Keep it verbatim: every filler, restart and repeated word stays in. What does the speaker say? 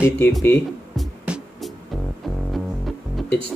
T T P, H.